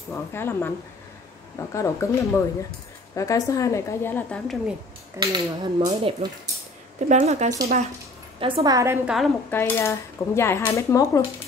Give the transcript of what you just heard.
Ngọn khá là mạnh. Và có độ cứng là 10 nha. Và cây số 2 này có giá là 800.000. Cây này ngoại hình mới đẹp luôn. Tiếp đến là cây số 3. Cây số 3 ở đây em có là một cây cũng dài 2,1 m luôn.